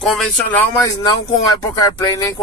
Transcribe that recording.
Convencional, mas não com o Apple CarPlay nem com